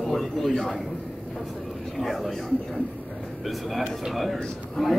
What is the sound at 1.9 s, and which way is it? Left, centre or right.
Speech, centre.